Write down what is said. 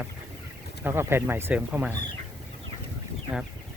แล้วก็แผ่นใหม่เสริมเข้ามานะครับ